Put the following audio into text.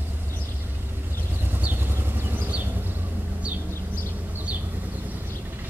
(no speech)